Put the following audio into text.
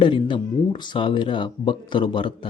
2,000ರಿಂದ 3,000 ಭಕ್ತರು ಬರುತ್ತಾರೆ.